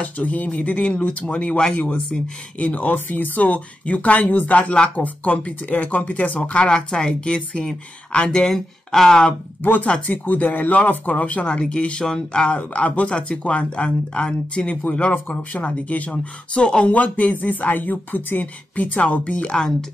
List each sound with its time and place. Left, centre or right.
0.0 s speech: left
2.6 s speech: left
4.2 s speech: left
6.6 s a woman's voice: left
8.3 s speech: centre
9.6 s speech: left
9.8 s a woman's voice: left
10.1 s a woman's voice: left
15.5 s speech: left
16.1 s a woman's voice: left
16.9 s speech: left
19.3 s a woman's voice: left